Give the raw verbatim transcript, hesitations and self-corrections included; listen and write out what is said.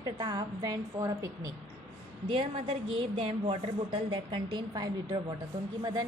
Pratap went for a picnic. Their mother gave them water bottle that contain five litre water. तो उनकी mother.